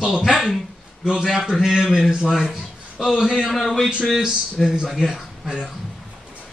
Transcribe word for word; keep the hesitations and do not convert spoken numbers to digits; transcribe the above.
Paula Patton goes after him and is like, oh, hey, I'm not a waitress. And he's like, yeah, I know.